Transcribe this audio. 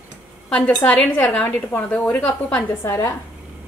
പഞ്ചസാരയാണ് ചേർക്കാൻ വേണ്ടിയിട്ട് പോണത്. 1 കപ്പ് പഞ്ചസാര.